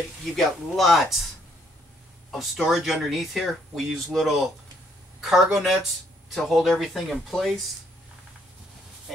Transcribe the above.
You've got lots of storage underneath here. We use little cargo nets to hold everything in place.